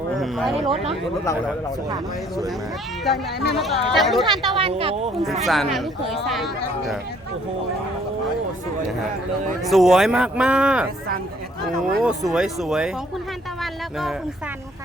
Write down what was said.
ไว้ในรถเนาะ รถเรา สวยมาก จากไหนแม่มาต่อ จากคุณทันตะวันกับคุณซันค่ะลูกเขยซัน ครับ โอ้โห สวย นะฮะสวยมากมากๆโอ้สวยสวย ของคุณทันตะวันแล้วก็ นะฮะ คุณซันค่ะ